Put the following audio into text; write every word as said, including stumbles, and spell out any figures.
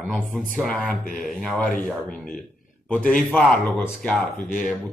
Non funzionante, in avaria, quindi potevi farlo con Scarfi che.